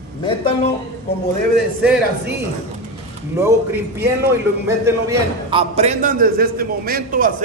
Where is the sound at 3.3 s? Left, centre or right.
Centre.